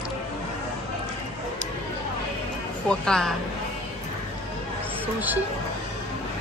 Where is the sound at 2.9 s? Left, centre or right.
Centre.